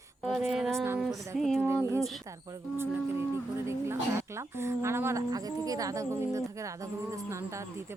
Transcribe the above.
গোপুসোনাকে স্নান করে দেখো তুলে নিয়েছি, তারপরে গোপুসোনাকে রেডি করে রাখলাম। আর আমার আগে থেকে রাধা গোবিন্দ থাকে, রাধা গোবিন্দ স্নানটা আর দিতে।